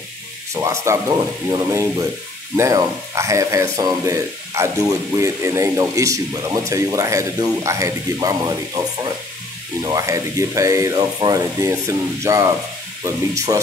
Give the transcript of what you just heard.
So I stopped doing it, you know what I mean? But now I have had some that I do it with and ain't no issue. But I'm gonna tell you what I had to do. I had to get my money up front. You know, I had to get paid up front and then send them the jobs. But me trusting.